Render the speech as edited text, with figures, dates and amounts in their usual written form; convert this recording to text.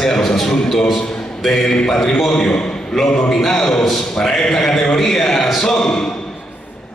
A los asuntos del patrimonio. Los nominados para esta categoría son...